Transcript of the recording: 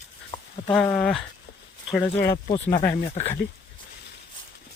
आता थोड्याच वेळात पोचणार आहे आम्ही आता खाली.